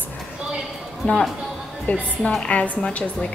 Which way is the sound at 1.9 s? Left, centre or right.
Left.